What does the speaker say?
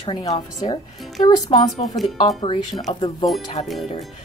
Returning officer. They're responsible for the operation of the vote tabulator.